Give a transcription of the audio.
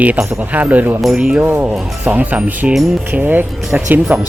ดีต่อสุขภาพโดยรวมโอริโอ2-3ชิ้น เค้กสักชิ้น 2